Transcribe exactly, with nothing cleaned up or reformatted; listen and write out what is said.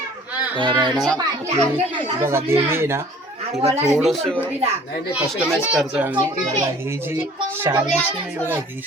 तर आहे ना, आपली बघा देवी आहे ना, तिला थोडस कस्टमाइज करतोय आम्ही. बघा, ही जी शाल दिसते ना, बघा ही.